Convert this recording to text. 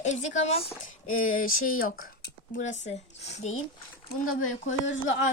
Ezik ama şey yok. Burası değil. Bunu da böyle koyuyoruz ve